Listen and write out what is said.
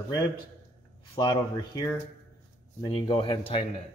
Ribbed, flat over here, and then you can go ahead and tighten it.